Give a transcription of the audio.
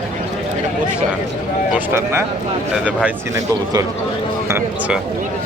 Poster না? এই যে ভাই চিনে কবুতর। আচ্ছা।